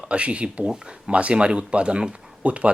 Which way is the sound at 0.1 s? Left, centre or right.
Right.